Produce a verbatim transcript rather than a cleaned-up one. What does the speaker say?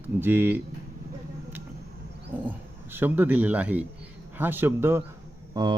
जे शब्द दिलेला आहे, हा शब्द.